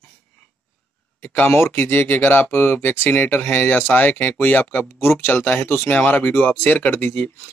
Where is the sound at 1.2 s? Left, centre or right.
Left.